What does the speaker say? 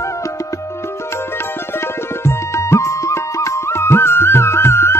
(no speech)